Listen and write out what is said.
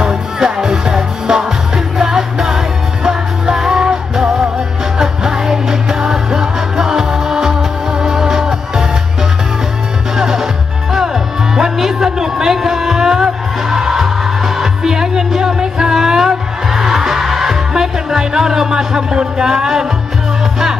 นใจฉันบอกกันสักหน่อยฟังแล้วโปรดอภัยให้ก็ขอ วันนี้สนุกไหมครับ เสียเงินเยอะไหมครับ ไม่เป็นไรเนาะเรามาทำบุญกัน อ่ะ